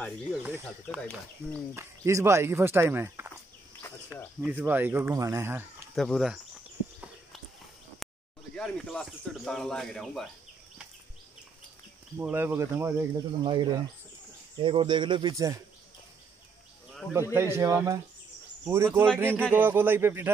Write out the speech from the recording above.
मेरे ख्याल से चढ़ाई भाई। इस भाई की फर्स्ट टाइम है। अच्छा। इस भाई को घुमाना है तो पूरा। 11वीं क्लास से चढ़ता लाग रहा हूँ भाई। भोला भगत हमारे देख लो, चढ़न लाग रहे हैं। एक और देख लो पीछे, भक्ता की सेवा में पूरी कोल्ड ड्रिंक की, कोका कोला की पेटी।